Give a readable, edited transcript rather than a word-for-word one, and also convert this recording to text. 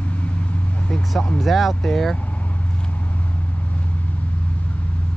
I think something's out there.